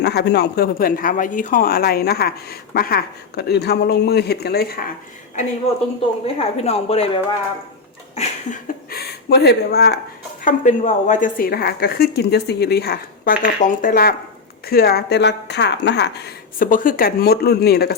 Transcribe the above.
นะคะ พี่น้องเพื่อเพื่อนๆถามว่ายี่ห้ออะไรนะคะ มาค่ะก่อนอื่นทำมาลงมือเห็ดกันเลยค่ะ อันนี้บอกตรงๆเลยค่ะ พี่น้องบ่ได้แบบว่า ทำเป็นเว่าว่าจะสีนะคะ ก็คือกินจะสีเลยค่ะปลากระป๋องแต่ละเทือแต่ละขาบนะคะสบคือกันมดรุ่นนี้แล้วก็